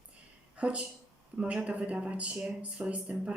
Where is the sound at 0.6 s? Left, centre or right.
Centre.